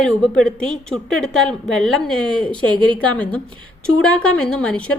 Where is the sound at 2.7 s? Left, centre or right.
Right.